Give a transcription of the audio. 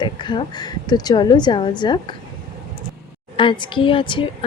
দেখা। তো চলো যাওয়া যাক। আজকেই আছে।